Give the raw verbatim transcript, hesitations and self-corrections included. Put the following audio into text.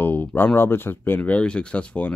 Robin Roberts has been very successful in